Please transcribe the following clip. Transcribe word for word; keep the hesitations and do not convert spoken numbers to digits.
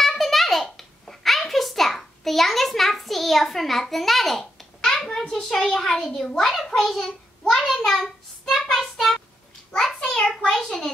Mathnetic. I'm Christelle, the youngest math C E O for Mathnetic. I'm going to show you how to do one equation, one unknown, step by step. Let's say your equation is